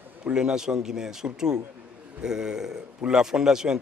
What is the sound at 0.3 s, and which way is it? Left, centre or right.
A man's voice, right.